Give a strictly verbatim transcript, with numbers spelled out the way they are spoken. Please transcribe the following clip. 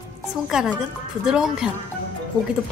손가락은 부드러운 편. 고기도.